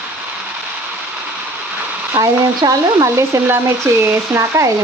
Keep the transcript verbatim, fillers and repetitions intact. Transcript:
ఐదు నిమిషాలు మళ్ళీ సిమ్లా మిర్చి వేసినాక ఐదు.